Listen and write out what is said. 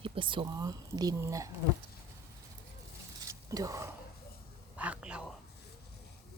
ที่ผสมดินนะ ดู ผักเรา